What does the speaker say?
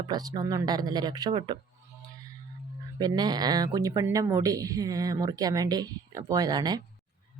പ്രശ്നമൊന്നും ഉണ്ടായിരുന്നില്ല, രക്ഷപ്പെട്ടു. പിന്നെ കുഞ്ഞിപ്പെണ്ണിന്റെ മുടി മുറിക്കാൻ വേണ്ടി പോയതാണേ.